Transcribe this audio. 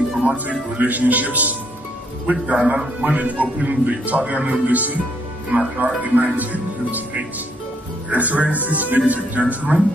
Diplomatic relationships with Ghana when it opened the Italian embassy in Accra in 1958. Excellencies, ladies and gentlemen.